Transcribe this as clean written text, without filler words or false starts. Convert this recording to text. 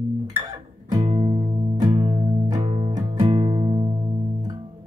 (no speech)